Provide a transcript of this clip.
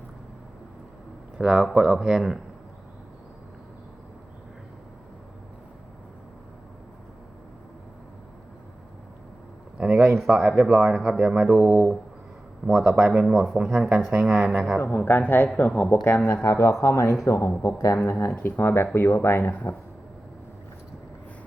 เสร็จแล้วกด Open อันนี้ก็ install แอปเรียบร้อยนะครับ เดี๋ยวมาดู โหมดต่อไปเป็นโหมดฟังก์ชันการใช้งานนะครับส่วนของการใช้ส่วนของโปรแกรมนะครับ เราเข้ามาในส่วนของโปรแกรมนะฮะคลิกคำว่า Back View เข้าไปนะครับ